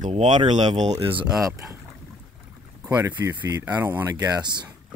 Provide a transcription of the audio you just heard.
The water level is up quite a few feet. I don't want to guess.